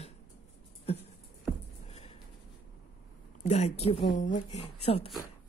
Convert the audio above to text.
Dá aqui pra mamãe. Solta.